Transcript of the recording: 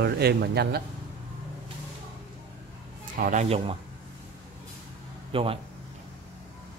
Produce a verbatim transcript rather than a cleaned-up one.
Êm mà nhanh lắm. Họ đang dùng mà. Vô mày.